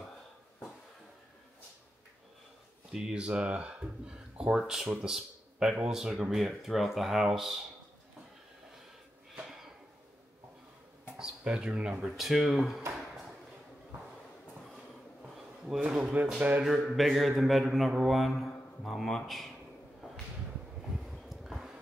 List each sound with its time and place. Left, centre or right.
2.9 s speech: centre
9.3 s a sound: centre
11.1 s speech: centre
12.0 s speech: centre
15.2 s bee: centre
15.9 s speech: centre
16.6 s speech: centre
21.0 s a sound: centre